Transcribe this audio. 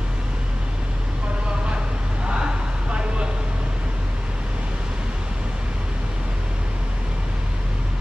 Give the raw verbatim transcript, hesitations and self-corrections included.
Empat dua empat. Ha? Empat dua.